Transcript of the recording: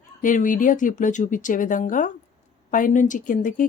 నేను వీడియో క్లిప్లో చూపించే విధంగా పైనుంచి కిందకి.